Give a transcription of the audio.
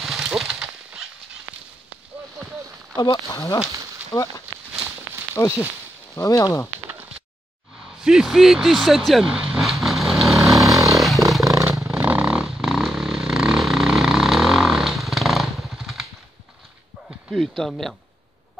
Hop. Ah bah, voilà. Ah bah. Oh, ah merde. Fifi 17e. Putain, merde.